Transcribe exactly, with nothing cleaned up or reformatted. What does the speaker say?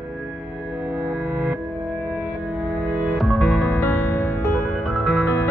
(no speech)